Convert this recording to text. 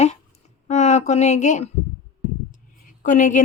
ಕೊನೆಗೆ.